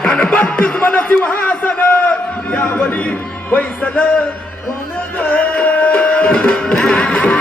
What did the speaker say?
आणि 32 मन सिंहासन यावरी बैसल कोण ग?